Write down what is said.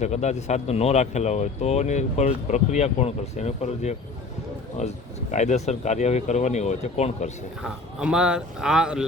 કદાચ સાધનો ન રાખેલા હોય તો એની ઉપર પ્રક્રિયા કોણ કરશે? એની ઉપર જે કાયદેસર કાર્યવાહી કરવાની હોય તે કોણ કરશે? હા, અમાર આ.